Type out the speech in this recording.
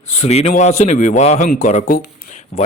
శ్రీనివాసుని వివాహం కొరకు.